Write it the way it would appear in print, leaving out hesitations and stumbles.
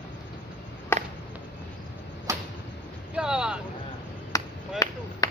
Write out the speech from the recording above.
क्या बात। 5-2।